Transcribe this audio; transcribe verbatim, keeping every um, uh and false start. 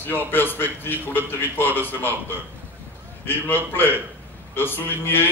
En perspective pour le territoire de Saint-Martin. Il me plaît de souligner.